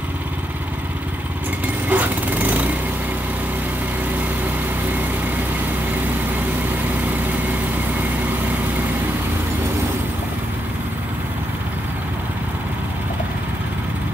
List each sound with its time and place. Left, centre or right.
1.9 s lawn mower: right